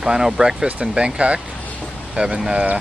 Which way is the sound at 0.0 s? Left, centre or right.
Centre.